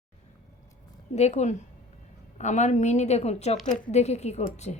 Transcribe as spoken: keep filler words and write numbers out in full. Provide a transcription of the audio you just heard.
দেখুন আমার মিনি, দেখুন চকলেট দেখে কি করছে।